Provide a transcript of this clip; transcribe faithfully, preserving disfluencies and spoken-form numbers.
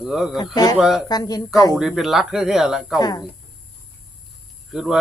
ออก็คิดว่า ฝันเห็น เก้านี่เป็นหลักแท้ๆละเก้านี่ คิดว่า